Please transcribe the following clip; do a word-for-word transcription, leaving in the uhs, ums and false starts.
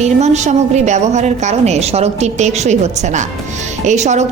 নির্মাণ সামগ্রী ব্যবহারের কারণে সড়কটি টেকসই হচ্ছে না। এই সড়ক।